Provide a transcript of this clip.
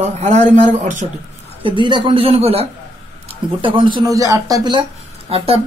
ହାରାହାରି ମାର୍କ 68। ଏ ଦୁଇଟା କଣ୍ଡିସନ କହିଲା। ଗୋଟେ କଣ୍ଡିସନ ହେଉଛି 8ଟା ପିଲା, 8ଟା।